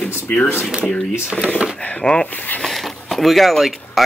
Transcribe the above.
Conspiracy theories. Well, we got like,